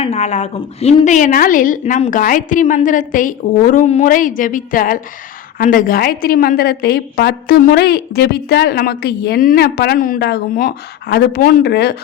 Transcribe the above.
நாளாகும். இன்றைய நாளில் நம் காயத்ரி மந்திரத்தை ஒரு முறை ஜபித்தால், அந்த காயத்ரி மந்திரத்தை 10 முறை ஜபித்தால் நமக்கு என்ன பலன் உண்டாகுமோ அது போன்று.